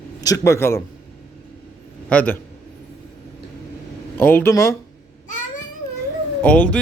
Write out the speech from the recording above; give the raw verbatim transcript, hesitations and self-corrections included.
Çık bakalım. Hadi. Oldu mu? Oldu.